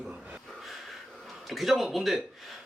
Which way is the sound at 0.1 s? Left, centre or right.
Centre.